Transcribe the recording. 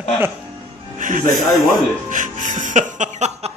He's like, I want it.